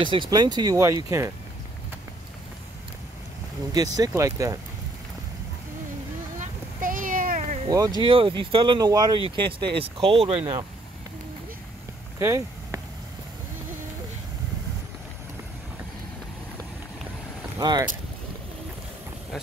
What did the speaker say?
Just explain to you why you can't. You'll get sick like that. Not fair. Well, Gio, if you fell in the water, you can't stay. It's cold right now. Okay? All right.